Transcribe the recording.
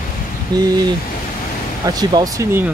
E ativar o sininho.